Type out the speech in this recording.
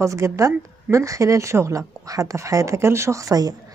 جدا من خلال شغلك وحتى في حياتك الشخصية.